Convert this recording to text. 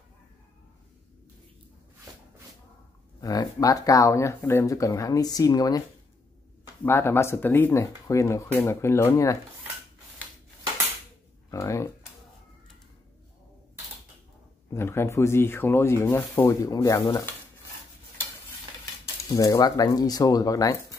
Đấy, bát cao nhá, đây em sẽ cần hãng Nissin các bác nhé. Bát là bát stainless này, khuyên là khuyên lớn như này. Đấy. Dàn khoen Fuji không lỗi gì đâu nhá, phôi thì cũng đẹp luôn ạ. Về các bác đánh ISO thì bác đánh.